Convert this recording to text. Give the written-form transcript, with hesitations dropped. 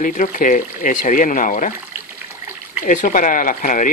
Litros que echaría en una hora. Eso para las panaderías.